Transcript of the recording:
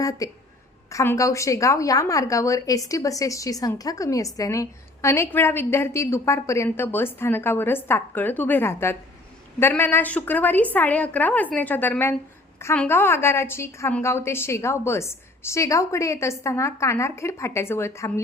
राहते. खामगाव शेगाव या मार्गावर ST बसेसची संख्या कमी असल्याने अनेक वेळा विद्यार्थी दुपारपर्यंत बस स्थानकावरच ताटकळत उभे राहतात. दरम्यान आज शुक्रवारी 11:30 वाजण्याच्या दरम्यान खामगाव आगाराची खामगाव ते शेगाव बस शेगावकडे येत असताना कानारखेड फाट्याजवळ थांबली.